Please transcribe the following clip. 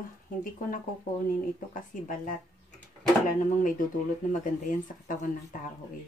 Hindi ko na kukunin ito kasi balat. Wala namang may dudulot na maganda yan sa katawan ng tao eh.